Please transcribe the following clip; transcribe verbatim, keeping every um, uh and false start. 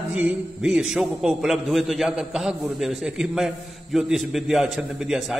जी भी शोक को उपलब्ध हुए तो जाकर कहा गुरुदेव से कि मैं ज्योतिष विद्या, छंद विद्या सारी।